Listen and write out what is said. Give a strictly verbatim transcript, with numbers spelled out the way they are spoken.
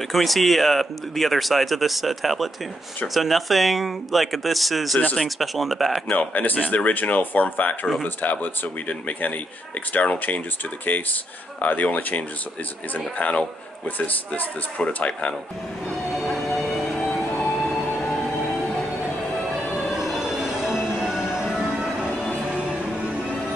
Can we see uh, the other sides of this uh, tablet too? Sure. So nothing, like this is nothing So this is, special in the back. Yeah. No, and this is the original form factor mm-hmm. of this tablet, so we didn't make any external changes to the case. Uh, the only change is, is, is in the panel with this, this, this prototype panel.